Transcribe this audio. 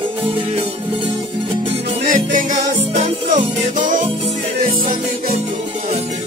No me tengas tanto miedo, si eres amiga.